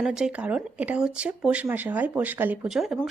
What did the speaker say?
যে কারণ, এটা হচ্ছে পৌষ মাসে হয় পৌষ কালী পুজো এবং।